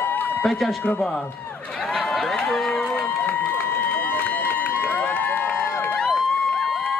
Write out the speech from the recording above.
Peťa Škrobák. Děkuju.